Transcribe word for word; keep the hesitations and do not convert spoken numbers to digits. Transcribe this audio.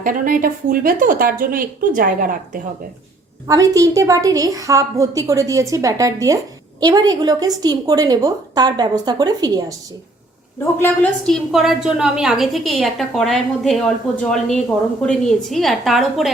কেননা এটা ফুলবে তো, তার জন্য একটু জায়গা রাখতে হবে। আমি তিনটে বাটিরই হাফ ভর্তি করে দিয়েছি ব্যাটার দিয়ে। এবার এগুলোকে স্টিম করে নেব, তার ব্যবস্থা করে ফিরে আসছি। ঢোকলাগুলো স্টিম করার জন্য আমি আগে থেকেই একটা কড়াইয়ের মধ্যে অল্প জল নিয়ে গরম করে নিয়েছি, আর তার উপরে।